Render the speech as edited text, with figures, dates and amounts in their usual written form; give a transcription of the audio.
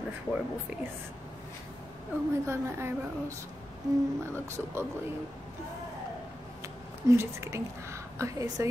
This horrible face. Oh my god, my eyebrows. I look so ugly. I'm just kidding. Okay, so.